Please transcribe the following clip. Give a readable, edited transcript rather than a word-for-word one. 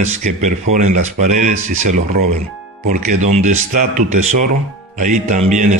Que perforen las paredes y se los roben. Porque donde está tu tesoro, ahí también.